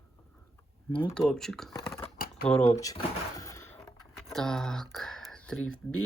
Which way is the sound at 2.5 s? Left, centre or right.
Centre.